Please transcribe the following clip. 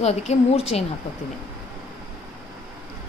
So ಅದಕ್ಕೆ 3 chain ಹಾಕ್ಕೋತೀನಿ.